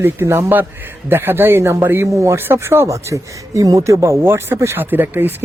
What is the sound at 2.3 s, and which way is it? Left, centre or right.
Speech, right.